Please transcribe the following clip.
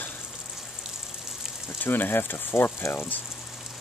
Or 2.5 to 4 pounds.